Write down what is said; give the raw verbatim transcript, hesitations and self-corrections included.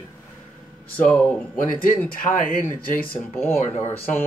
So when it didn't tie into Jason Bourne or someone